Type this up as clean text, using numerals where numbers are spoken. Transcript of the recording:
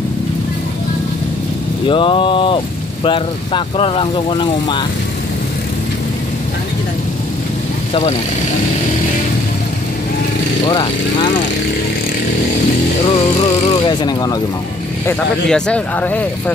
Yo bar takror langsung kono nang omah. Sapa nih? Ora, nganu. Rul kayak sing kono ki mau. Tapi biasa areke.